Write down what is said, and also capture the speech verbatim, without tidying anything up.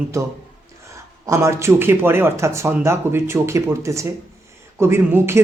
আমার চোখে পড়ে, অর্থাৎ সন্ধ্যা কবির চোখে পড়তেছে, কবির মুখে।